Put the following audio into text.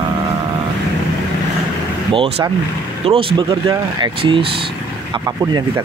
bosan, terus bekerja, eksis, apapun yang kita